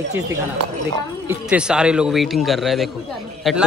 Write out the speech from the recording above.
एक चीज दिखाना, देखो इतने सारे लोग वेटिंग कर रहे हैं, देखो।